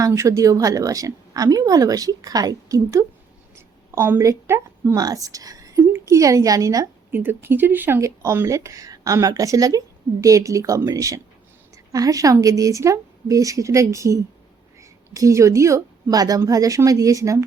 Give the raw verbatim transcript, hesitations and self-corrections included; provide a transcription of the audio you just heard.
মাংস দিয়েও ভালোবাসেন, আমিও ভালোবাসি, খাই, কিন্তু অমলেটটা মাস্ট। কি জানি জানি না, কিন্তু খিচুড়ির সঙ্গে অমলেট আমার কাছে লাগে ডেডলি কম্বিনেশন। আর সঙ্গে দিয়েছিলাম বেশ কিছুটা ঘি। ঘি যদিও বাদাম ভাজার সময় দিয়েছিলাম।